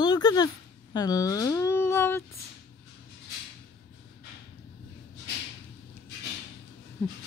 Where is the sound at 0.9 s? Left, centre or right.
Centre.